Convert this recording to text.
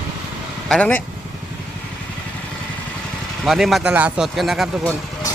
ไปทางนี้ วันนี้มาตลาดสดกันนะครับทุกคน